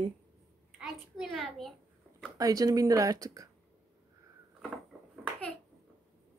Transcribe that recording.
Artık bin abi. Ayıcını bindir artık.